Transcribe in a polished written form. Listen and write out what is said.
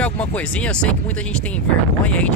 Alguma coisinha, eu sei que muita gente tem vergonha aí de